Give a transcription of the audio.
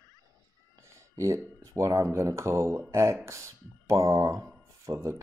It's what I'm going to call X bar for the